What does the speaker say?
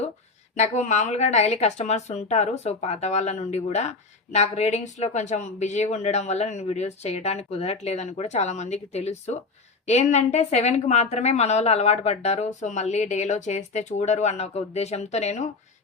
నాకు మామూలుగా daily customers ఉంటారు. సో పాత వాళ్ళ నుండి కూడా నాకు రీడింగ్స్లో కొంచెం బిజీగా ఉండడం వల్ల నేను వీడియోస్ చేయడానికి కుదరట్లేదని కూడా చాలామందికి తెలుసు. ఏంటంటే 7కి మాత్రమే మన వాళ్ళు అలవాటు పడ్డారు. సో మళ్ళీ డేలో చేస్తే చూడరు అన్న ఒక ఉద్దేశంతో నేను